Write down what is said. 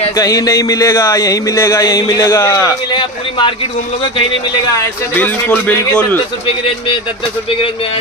कहीं नहीं मिलेगा, यहीं मिलेगा, यहीं मिलेगा। यहीं मिलेगा, पूरी मार्केट घूम लोगे कहीं नहीं मिलेगा। ऐसे देखो, बिल्कुल, बिल्कुल। 10-10 रुपए की रेंज में, 10-10 रुपए की रेंज में।